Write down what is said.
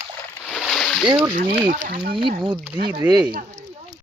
এ রে কি বুদ্ধি রে।